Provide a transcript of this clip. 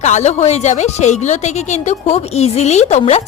কালো হয়ে যাবে, সেইগুলো থেকে কিন্তু খুব ইজিলি তোমরা